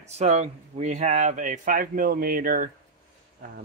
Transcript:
So we have a 5mm.